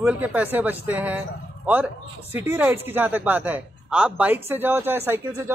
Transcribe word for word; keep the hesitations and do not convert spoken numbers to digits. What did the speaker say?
Fuel के पैसे बचते हैं। और सिटी राइड्स की जहाँ तक बात है, आप बाइक से जाओ चाहे साइकिल से जाओ।